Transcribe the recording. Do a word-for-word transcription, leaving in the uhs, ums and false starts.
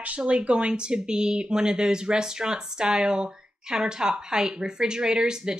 Actually going to be one of those restaurant style countertop height refrigerators that